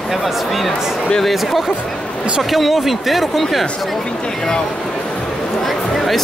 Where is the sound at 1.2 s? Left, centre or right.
Centre.